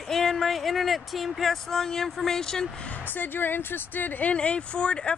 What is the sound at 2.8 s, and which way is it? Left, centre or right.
Speech, left.